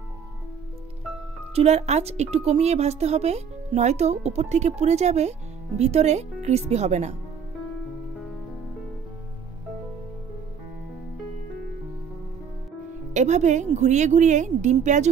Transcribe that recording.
চুলার আঁচ একটু কমিয়ে ভাজতে হবে, নয়তো উপর থেকে পুড়ে যাবে, ভিতরে ক্রিস্পি হবে না। এভাবে ঘুরিয়ে ঘুরিয়ে ডিম পেঁয়াজু।